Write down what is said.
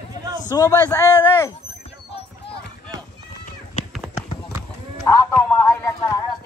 Sumabay sa ere. Atong mga highlights na.